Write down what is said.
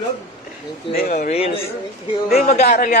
Thank you. Hindi, mga reels. Hindi, mag-aaral nga.